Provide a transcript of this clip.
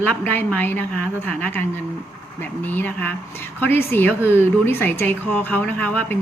รับได้ไหมนะคะ สถานะการเงินแบบนี้นะคะ ข้อที่ 4 ก็คือดูนิสัยใจคอเขานะคะว่าเป็น